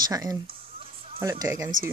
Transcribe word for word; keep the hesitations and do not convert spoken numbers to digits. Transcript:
Chatting. I'll update again soon.